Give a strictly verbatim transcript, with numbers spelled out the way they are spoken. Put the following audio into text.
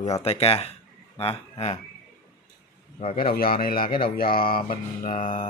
Dò tê ca đó ha. Rồi cái đầu dò này là cái đầu dò mình.